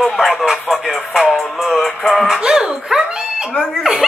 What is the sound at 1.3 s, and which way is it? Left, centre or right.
Music, centre.